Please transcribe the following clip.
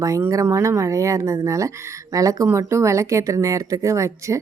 பயங்கரமான மழையாக இருந்ததுனால விளக்கு மட்டும் விளக்கேற்றுற நேரத்துக்கு வச்சு.